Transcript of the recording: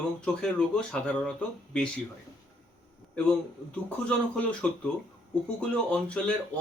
এবং চোখের রোগও সাধারণত বেশি হয়। এবং দুঃখজনক হলেও সত্য, উপকূলীয় অঞ্চলের।